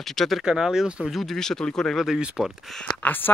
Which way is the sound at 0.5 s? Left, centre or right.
Centre.